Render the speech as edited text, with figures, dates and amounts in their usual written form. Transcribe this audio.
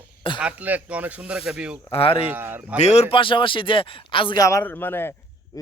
হাঁটলে একটা অনেক সুন্দর একটা ভিউ। আরে ভিউর পাশাপাশি যে আজকে আমার মানে।